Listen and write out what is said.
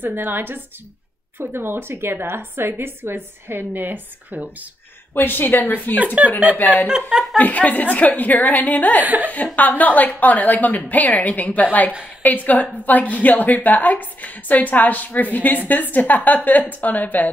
And then I just put them all together. So this was her nurse quilt. Which she then refused to put in her bed because it's got urine in it. Not like on it, like mum didn't pee or anything, but like it's got like yellow bags. So Tash refuses to have it on her bed.